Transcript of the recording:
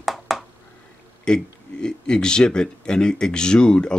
exhibit and exude a